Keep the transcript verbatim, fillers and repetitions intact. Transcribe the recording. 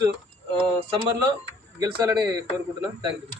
సమ్మర్లో గెలిచాలని కోరుకుంటున్నాం. Thank you.